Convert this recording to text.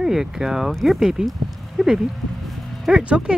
There you go. Here, baby. Here, baby. Here, it's okay.